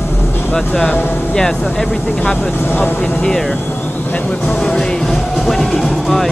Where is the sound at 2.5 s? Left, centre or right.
Left.